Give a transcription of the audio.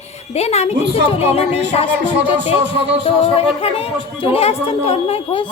দেন আমি কিন্তু চলে এলাম এই রাসমঞ্চতে। তো এখানে চলে আসছেন তন্ময় ঘোষ।